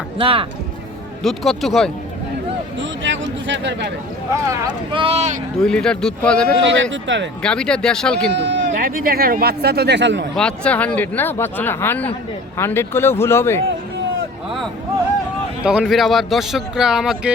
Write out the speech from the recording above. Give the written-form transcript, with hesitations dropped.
না। দুধ কতটুক হয়? দুধ এখন 2 করে পাবে। 2 লিটার দুধ পাওয়া যাবে। তবে 2 লিটার দুধ পাবে। গাভীটা দেশাল কিন্তু। গাভী দেশাল, বাচ্চা তো দেশাল নয়। বাচ্চা 100 না, বাচ্চা না, 100 করলেও ভুল হবে। তখন ফির আবার দর্শকরা আমাকে।